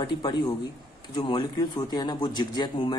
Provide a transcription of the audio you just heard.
पढ़ी होगी कि जो मॉलिक्यूल्स होते हैं ना वो जिगजैग मूवमेंट।